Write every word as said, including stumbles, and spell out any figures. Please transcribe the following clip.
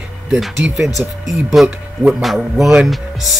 The defensive ebook with my run.